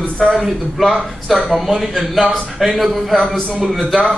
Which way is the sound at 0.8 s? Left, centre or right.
Centre.